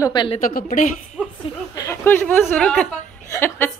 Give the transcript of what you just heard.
लो पहले तो कपड़े, खुशबू शुरू कर।